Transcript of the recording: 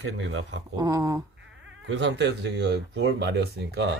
했는 게 나 봤고 그 상태에서 저기가 9월 말이었으니까.